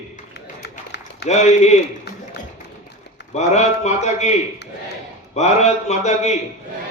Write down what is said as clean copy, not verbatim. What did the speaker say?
જય હિન્દ. ભારત માતા કી, ભારત માતા કી.